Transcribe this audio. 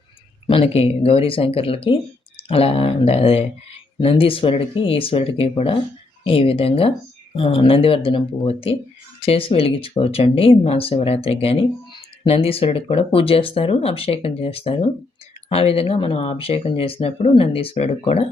మనకి గౌరీ శంకర్లకి అలా అదే నందీశ్వరుడికి ఈశ్వరుడికి కూడా ఈ విధంగా నందివర్ధనం పువ్వొత్తి చేసి వెలిగించుకోవచ్చండి మహాశివరాత్రికి. కానీ నందీశ్వరుడికి కూడా పూజ చేస్తారు, అభిషేకం చేస్తారు. ఆ విధంగా మనం అభిషేకం చేసినప్పుడు నందీశ్వరుడికి కూడా.